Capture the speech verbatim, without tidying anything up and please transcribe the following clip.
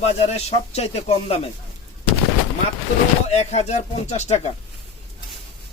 বাজারে সবচাইতে কম দামে, মাত্র এক হাজার পঞ্চাশ টাকা।